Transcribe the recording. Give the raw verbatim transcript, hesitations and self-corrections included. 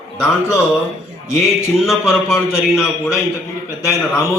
దాంట్లో ఏ చిన్న పొరపాటు జరిగినా కూడా ఇంతకుముందు పెద్ద ఆయన రామో.